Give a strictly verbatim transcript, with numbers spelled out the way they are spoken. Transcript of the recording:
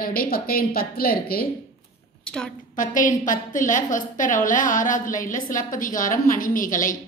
விடை பக்க எண் பத்தில் இருக்கு. ஸ்டார்ட். பக்க எண் பத்தில் ஃபர்ஸ்ட் பேராவில் ஆறாவது லைனில் சிலப்பதிகாரம் மணிமேகலை.